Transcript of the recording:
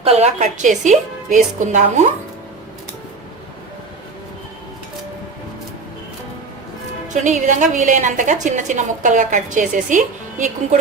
ముక్కలుగా కట్ చేసి వేసుకుందాము. చూడండి, ఈ విధంగా వీలైనంతగా చిన్న చిన్న ముక్కలుగా కట్ చేసేసి ఈ కుంకుడు.